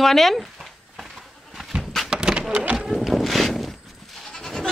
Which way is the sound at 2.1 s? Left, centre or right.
Right.